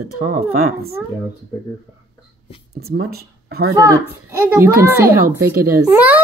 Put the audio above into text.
A tall fox. Yeah, it's a bigger fox. It's much harder to... You can see how big it is.